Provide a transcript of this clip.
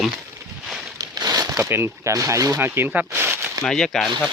ก็เป็นการหาอยู่หากินครับ มาเยี่ยการครับ